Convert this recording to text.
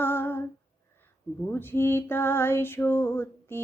বুঝি তাই সত্যি।